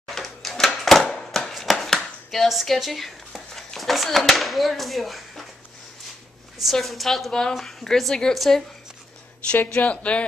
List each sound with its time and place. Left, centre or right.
0.1 s a sound: centre
2.0 s speech: centre
6.6 s a woman's voice: centre
9.8 s speech: left